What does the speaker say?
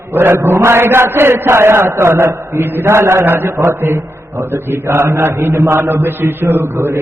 ওরা ঘুমায় গাছের ছায়া তলা পিচ ঢালা রাজপথে। কত ঠিকানাহীন মানব শিশু ঘুরে।